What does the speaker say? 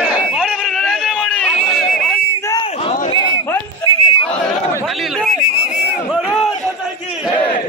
Narendra Modi. Bharat Mata Ki.